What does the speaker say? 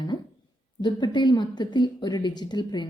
ദുപ്പട്ടയിൽ മൊത്തത്തിൽ ഒരു digital print.